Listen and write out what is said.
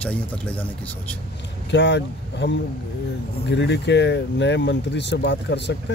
ऊंचाइयों तक ले जाने की सोच। क्या हम गिरिडीह के नए मंत्री से बात कर सकते हैं?